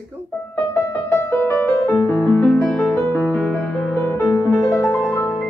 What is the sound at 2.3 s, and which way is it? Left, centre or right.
Music, left.